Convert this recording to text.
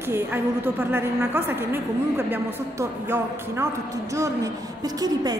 Che hai voluto parlare di una cosa che noi comunque abbiamo sotto gli occhi, no? Tutti i giorni, perché ripetere?